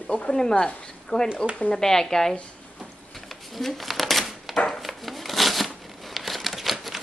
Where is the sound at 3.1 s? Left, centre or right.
Centre.